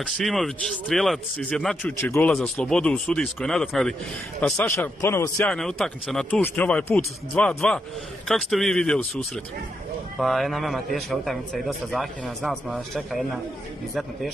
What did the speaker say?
Maksimović, strijelac izjednačujućeg gola za Slobodu u sudijskoj nadoknadi. Pa Saša, ponovo sjajna utakmica na Tušnju, ovaj put 2-2. Kako ste vi vidjeli susret? Pa jedna veoma teška utakmica i dosta zahtjevna. Znali smo da nas čeka jedna izuzetno teška.